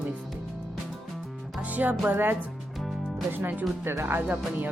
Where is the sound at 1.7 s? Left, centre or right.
Right.